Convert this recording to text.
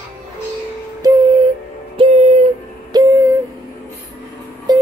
Do, do, do.